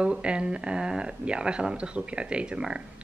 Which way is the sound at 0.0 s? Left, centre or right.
Right.